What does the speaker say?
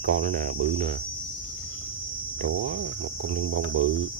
Con nữa nè, bự nè. Đó, một con lươn bông bự.